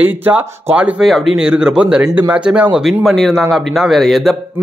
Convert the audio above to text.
ஜெயிச்சா குவாலிஃபை அப்படின்னு இருக்கிறப்போ இந்த ரெண்டு மேட்சுமே அவங்க வின் பண்ணியிருந்தாங்க அப்படின்னா வேற எதுவுமே